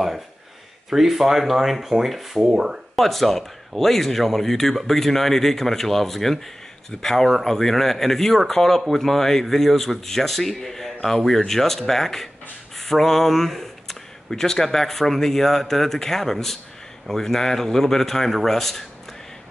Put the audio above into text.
359.4. What's up, ladies and gentlemen of YouTube? Boogie2988 coming at you live again to the power of the internet. And if you are caught up with my videos with Jesse, we are just back from, we just got back from the cabins, and we've now had a little bit of time to rest.